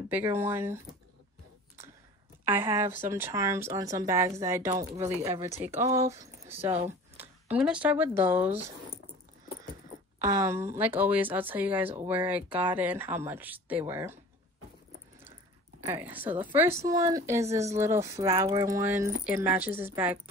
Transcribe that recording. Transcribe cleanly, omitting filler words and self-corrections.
Bigger one. I have some charms on some bags that I don't really ever take off, so I'm gonna start with those. Like always, I'll tell you guys where I got it and how much they were. Alright, so the first one is this little flower one. It matches this bag.